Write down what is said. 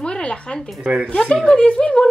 Muy relajante. Ya tengo 10.000 monedas.